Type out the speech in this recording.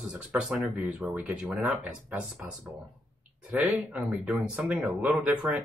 This is ExpressLane Reviews, where we get you in and out as fast as possible. Today, I'm going to be doing something a little different.